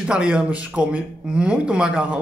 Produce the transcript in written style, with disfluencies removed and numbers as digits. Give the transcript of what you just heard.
Italianos comem muito macarrão.